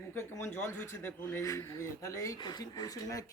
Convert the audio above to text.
মুখে কেমন জল ঝরছে দেখুন এই বইয়ে। তাহলে এই কঠিন পরিশ্রমে।